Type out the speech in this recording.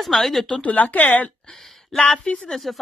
Marie de Tonto là, que la fille ne se